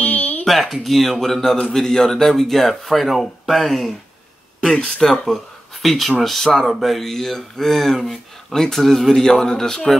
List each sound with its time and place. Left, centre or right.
0.0 s a sound: left
0.5 s speech: centre
4.7 s speech: centre